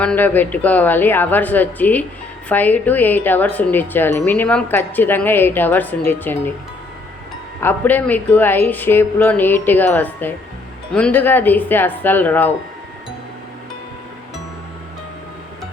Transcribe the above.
పెట్టుకోవాలి. అవర్స్ వచ్చి 5 to 8 hours ఉండించాలి. Minimum ఖచ్చితంగా 8 అవర్స్ ఉండించండి. అప్పుడే మీకు ఐ షేప్లో నీట్గా వస్తాయి. ముందుగా తీస్తే అస్సలు రావు.